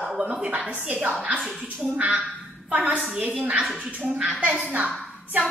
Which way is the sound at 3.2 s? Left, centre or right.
Right.